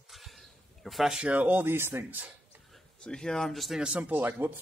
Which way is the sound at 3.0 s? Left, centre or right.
Centre.